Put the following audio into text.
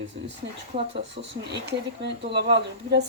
Üstüne çikolata sosunu ekledik ve dolaba alıyoruz. Biraz.